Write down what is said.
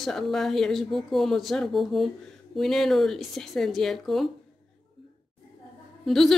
شاء الله يعجبوكم وتجربوهم وينالوا الاستحسان ديالكم. ندوزو.